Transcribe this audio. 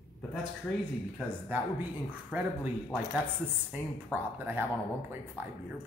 But that's crazy because that would be incredibly, like, that's the same prop that I have on a 1.5 meter.